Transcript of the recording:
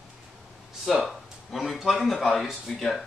So, when we plug in the values, we get